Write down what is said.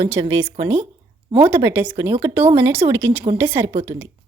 కొంచెం వేసుకొని మూత పెట్టేసుకుని ఒక 2 మినిట్స్ ఉడికించుకుంటే సరిపోతుంది.